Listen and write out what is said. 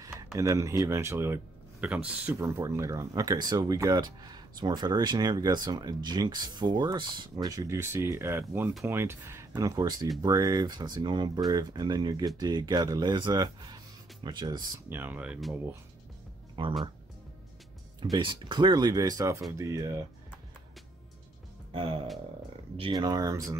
And then he eventually like becomes super important later on. Okay, so we got some more Federation here. We got some Jinx Force, which you do see at one point. And of course the Brave, that's the normal Brave. And then you get the Gataleza, which is, you know, a mobile armor. Clearly based off of the G and Arms and